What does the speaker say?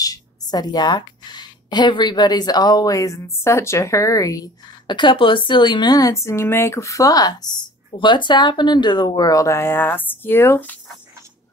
Said Yak. "Everybody's always in such a hurry. A couple of silly minutes and you make a fuss. What's happening to the world, I ask you?"